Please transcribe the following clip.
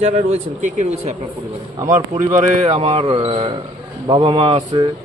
যারা রয়েছেন, কে কে রয়েছে আপনার পরিবারে? আমার পরিবারে আমার বাবা মা আছে।